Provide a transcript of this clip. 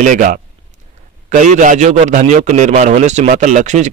मिलेगा। कई राजयोग और धनयोग का निर्माण होने से माता लक्ष्मी जी।